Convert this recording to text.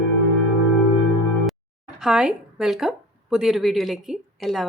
Hi, welcome. പുതിയൊരു വീഡിയോയിലേക്ക് എല്ലാവർക്കും.